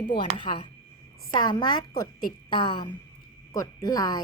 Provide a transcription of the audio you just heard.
บัวนะคะ สามารถกดติดตาม กดไล